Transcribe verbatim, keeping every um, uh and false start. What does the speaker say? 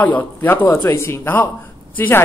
有比较多的最亲，然后接下来。